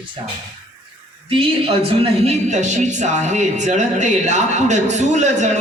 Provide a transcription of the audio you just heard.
ती अजूनही तशीच आहे, जळते लाकूड चूल जणू.